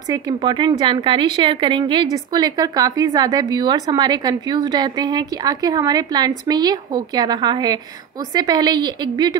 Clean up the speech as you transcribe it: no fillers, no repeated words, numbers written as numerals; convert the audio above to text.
एक इम्पॉर्टेंट जानकारी शेयर करेंगे जिसको लेकर काफ़ी ज़्यादा व्यूअर्स हमारे कंफ्यूज रहते हैं कि आखिर हमारे प्लांट्स में ये हो क्या रहा है। उससे पहले ये एक ब्यूटीफुल।